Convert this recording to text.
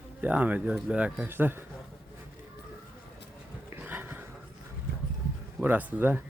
Devam ediyoruz böyle arkadaşlar. Burası da.